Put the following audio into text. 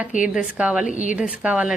నాకు ఈ డ్రెస్ కావాలి, ఈ డ్రెస్ కావాలని.